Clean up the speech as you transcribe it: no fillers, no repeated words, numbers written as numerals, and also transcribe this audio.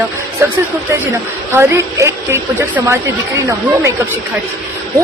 Successful થઈ છે ને હરેક એક દેવી પૂજક સમાજની દીકરીને હું મેકઅપ શીખવાડીશ. હું.